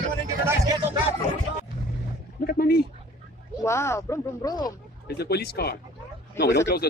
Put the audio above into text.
Look at mommy. Wow, brum, brum, brum. It's a police car. No, we don't close the